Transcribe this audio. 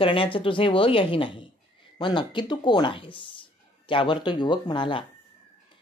करण्याचे तुझे वयही नाही, मग नक्की तू कोण आहेस? त्यावर तो युवक म्हणाला.